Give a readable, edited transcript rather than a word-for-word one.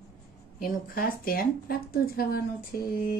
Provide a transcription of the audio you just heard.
એનું ખાસ ધ્યાન રાખતું જવાનું છે.